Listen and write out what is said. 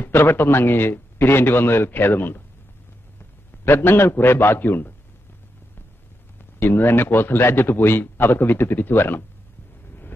ഇത്ര പെട്ടെന്ന് അങ്ങയെ പിരിയേണ്ടി വന്നതിൽ ഖേദമുണ്ട്. രത്നങ്ങൾ കുറെ ബാക്കിയുണ്ട്. ഇന്ന് തന്നെ കോസൽ രാജ്യത്ത് പോയി അതൊക്കെ വിറ്റ് തിരിച്ചു വരണം.